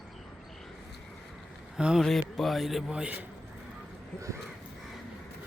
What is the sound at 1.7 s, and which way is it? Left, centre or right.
Speech, centre.